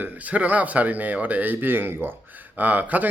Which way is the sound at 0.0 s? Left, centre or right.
Right.